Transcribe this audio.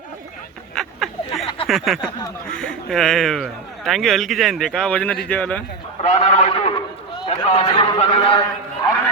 टांगी हलकीच आहे ना ते का वजन तिच्यावाला? राहणार मैसूर यांचा आगमन झालेला आहे.